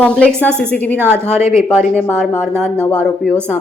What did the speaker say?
કોમ્પ્લેક્સના સીસીટીવીના આધારે વેપારીને માર મારનાર નવ આરોપીઓ સામે.